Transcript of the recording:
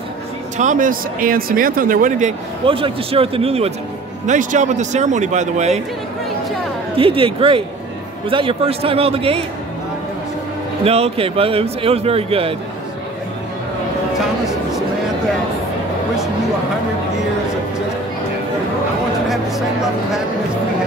Thomas and Samantha on their wedding day. What would you like to share with the newlyweds? Nice job with the ceremony, by the way. You did a great job. You did great. Was that your first time out of the gate? No, okay, but it was very good. Thomas and Samantha, wishing you 100 years of just, I want you to have the same level of happiness we have.